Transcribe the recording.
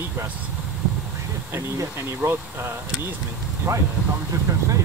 Egress. And he wrote an easement. Right, I was just going to say.